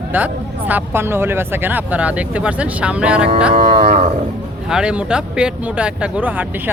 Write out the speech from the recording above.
দাঁত, 56 হলে বেচা কেনা। আপনারা দেখতে পাচ্ছেন সামনে আর একটা হাড়ে মোটা পেট মোটা একটা গরু, হাড্ডি।